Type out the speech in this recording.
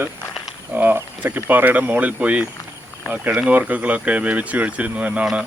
ചക്കിപ്പാറയുടെ മുകളിൽ പോയി കിഴങ്ങ് വർക്കുകളൊക്കെ വേവിച്ച് കഴിച്ചിരുന്നു എന്നാണ്.